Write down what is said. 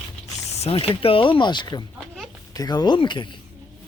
Sana kek de alalım mı aşkım? Kek alalım mı kek?